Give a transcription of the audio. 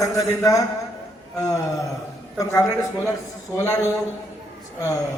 ಸಂಘದಿಂದ ತಮ್ಗೆ already solar.